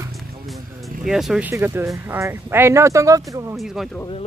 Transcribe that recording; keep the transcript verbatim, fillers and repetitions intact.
Nobody went through there. Yeah, so we should go through there. All right. Hey, no, don't go through. Oh, he's going through over there.